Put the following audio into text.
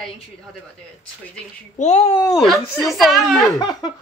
塞进去，然后再把这个锤进去。哇，你是暴力耶！